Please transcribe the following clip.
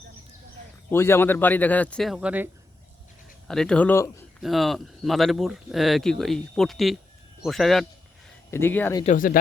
ওই যে আমাদের বাড়ি দেখা যাচ্ছে ওখানে। আর এটা হলো মাদারীপুর কি পট্টি গোসাইরহাট এদিকে। আর এটা হচ্ছে।